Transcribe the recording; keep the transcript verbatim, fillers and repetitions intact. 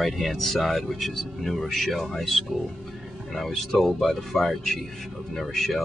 Right-hand side, which is New Rochelle High School, and I was told by the fire chief of New Rochelle.